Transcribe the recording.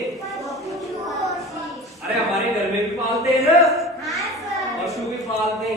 अरे हमारे घर में भी पालते हैं ना, पशु भी पालते।